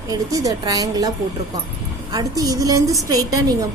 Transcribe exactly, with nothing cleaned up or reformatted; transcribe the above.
எடுத்து இதை ட்ரையாங்கிளாக போட்டிருக்கோம். அடுத்து இதுலேருந்து ஸ்ட்ரெயிட்டாக நீங்கள்.